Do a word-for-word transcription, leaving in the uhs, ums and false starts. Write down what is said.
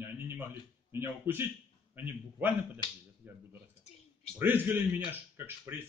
Они не могли меня укусить, они буквально, подожди, я буду рассказывать, брызгали меня, как шприц.